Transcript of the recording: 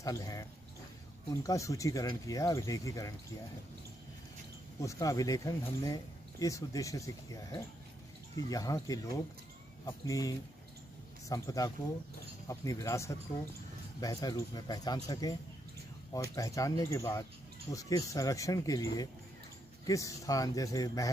स्थल हैं उनका सूचीकरण किया, अभिलेखीकरण किया है। उसका अभिलेखन हमने इस उद्देश्य से किया है कि यहाँ के लोग अपनी संपदा को, अपनी विरासत को बेहतर रूप में पहचान सकें और पहचानने के बाद उसके संरक्षण के लिए किस स्थान, जैसे महल।